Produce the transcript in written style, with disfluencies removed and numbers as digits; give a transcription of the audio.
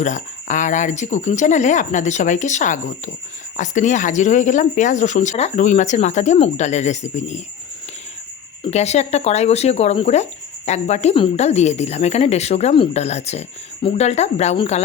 আর জি cooking চ্যানেলে আপনাদের সবাইকে স্বাগত। আজকে নিয়ে হাজির হয়ে গেলাম পেঁয়াজ রসুন ছাড়া রুই মাছের মাথা দিয়ে মুগ ডালের রেসিপি নিয়ে। গ্যাসে একটা কড়াই বসিয়ে গরম করে এক বাটি মুগ ডাল দিয়ে দিলাম। এখানে 150 গ্রাম মুগ ডাল আছে। মুগ ডালটা ব্রাউন কালার।